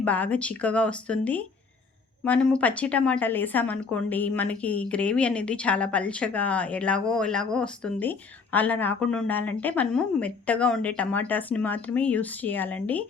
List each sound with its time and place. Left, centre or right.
0.0 s speech: centre